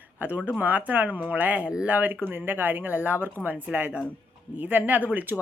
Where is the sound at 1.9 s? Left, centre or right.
Right.